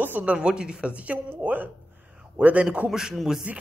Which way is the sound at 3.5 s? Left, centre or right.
Right.